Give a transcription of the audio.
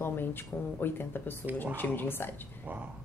Atualmente com 80 pessoas no time de Inside. Uau.